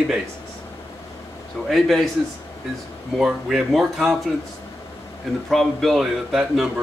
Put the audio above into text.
Basis. So A basis is more, we have more confidence in the probability that that number.